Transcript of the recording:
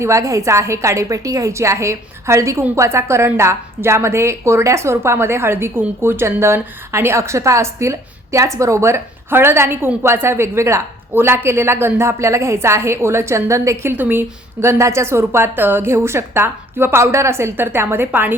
दिवा घ्यायचा आहे, काडेपेटी घ्यायची आहे, हळदी कुंकवाचा करंडा ज्यामध्ये कोरड्या स्वरूपामध्ये हळदी कुंकू, चंदन आणि अक्षता असतील. त्याचबरोबर हळद आणि कुंकवाचा वेगवेगळा ओला केलेला गंध आपल्याला घ्यायचा आहे. ओलं चंदन देखील तुम्ही गंधाच्या स्वरूपात घेऊ शकता किंवा पावडर असेल तर त्यामध्ये पाणी.